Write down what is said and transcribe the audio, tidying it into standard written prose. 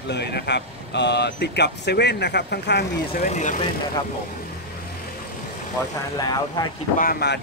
เลยนะครับ ติดกับเซเว่นนะครับ ข้างๆมีเซเว่นอีเลฟเว่นนะครับผม เพราะฉะนั้นแล้วถ้าคิดว่ามา